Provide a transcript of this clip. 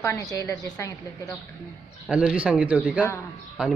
पाण्याची एलर्जी सांगितली होती डॉक्टरने. ॲलर्जी सांगितली होती का? हा. आणि.